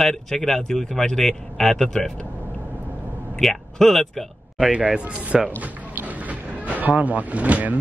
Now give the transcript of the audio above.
Check it out, see what we can find today at the thrift. Yeah, let's go. All right, you guys, so upon walking in,